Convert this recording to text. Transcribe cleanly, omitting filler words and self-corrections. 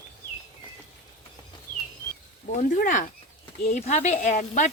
বন্ধুরা, এইভাবে একবার